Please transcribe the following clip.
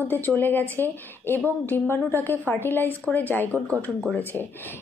মধ্যে চলে গেছে এবং ডিম্বাণুটাকে ফার্টিলাইজ করে জাইগোট গঠন করেছে।